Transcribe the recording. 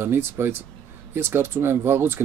Բայց ես կարծում եմ վաղուց։